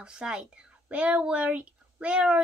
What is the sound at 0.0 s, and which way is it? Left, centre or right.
Speech, centre.